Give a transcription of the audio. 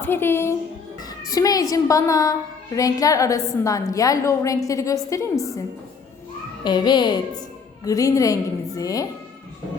Aferin. Sümeyye'cim, bana renkler arasından yellow renkleri gösterir misin? Evet. Green rengimizi.